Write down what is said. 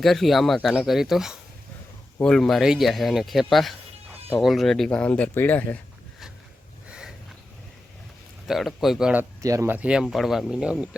કર્યું આમાં કાના કરી તો હોલમાં રહી ગયા છે અને ખેપા તો ઓલરેડી અંદર પડ્યા છે. તડકો પણ અત્યારમાંથી એમ પડવા મીન્યો મિત્ર.